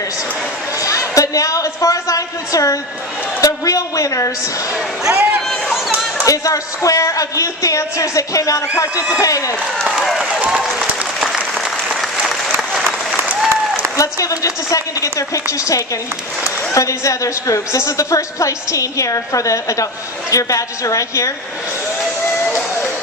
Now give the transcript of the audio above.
But now, as far as I'm concerned, the real winners is our square of youth dancers that came out and participated. Let's give them just a second to get their pictures taken for these other groups. This is the first place team here for the adult. Your badges are right here.